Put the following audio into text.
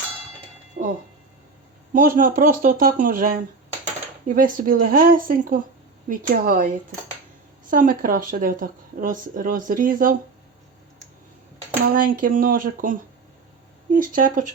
О, можна просто отак ножем. І ви собі легесенько відтягаєте. Саме краще, де отак розрізав маленьким ножиком. І щепочку.